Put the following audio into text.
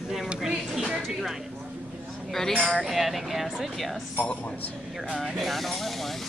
Then we're going to heat to dryness. Here Ready? We are adding acid, yes. All at once. You're on, not all at once.